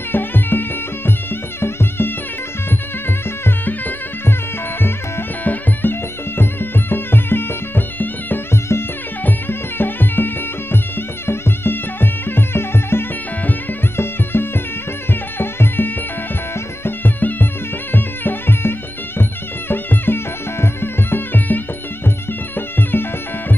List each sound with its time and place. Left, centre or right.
0.1 s music: left
3.4 s music: left
5.4 s music: left
9.5 s music: left
22.8 s music: left